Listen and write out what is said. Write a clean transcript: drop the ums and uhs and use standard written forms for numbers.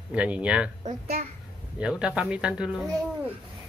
Nyanyinya. Udah. Ya udah, pamitan dulu.